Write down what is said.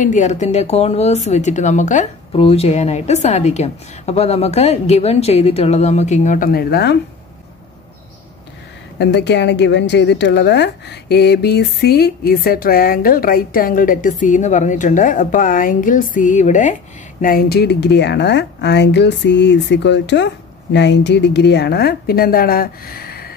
തിയറത്തിന്റെ converse വെച്ചിട്ട് നമുക്ക് prove ചെയ്യാനായിട്ട് സാധിക്കും. അപ്പോൾ നമുക്ക് ഗിവൺ ചെയ്തിട്ടുള്ളത് നമുക്ക് ഇങ്ങോട്ടൊന്ന് എഴുതാം. എന്തൊക്കെയാണ് ഗിവൺ ചെയ്തിട്ടുള്ളത്? ABC is a triangle right angle at C എന്ന് പറഞ്ഞിട്ടുണ്ട്. അപ്പോൾ ആംഗിൾ സി ഇവിടെ 90 ഡിഗ്രിയാണ്. Angle C is equal to 90 ഡിഗ്രിയാണ്. പിന്നെന്താണ്?